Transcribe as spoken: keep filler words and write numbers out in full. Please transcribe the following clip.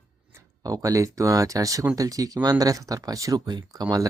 अवकाळी चारशे क्विंटलची किमान दर आहे सात हजार पाचशे रुपये, कमाल.